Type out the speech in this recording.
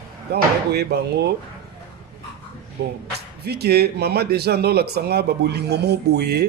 Ntango naye koyeba yango, bon, vu que mama déjà nde olakisa nga babolingo mo boye.